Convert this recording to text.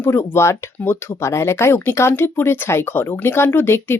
Word Madhyapara এলাকায় অগ্নিকাণ্ডে পুড়ে ছাই ঘর। অগ্নিকাণ্ড দেখতে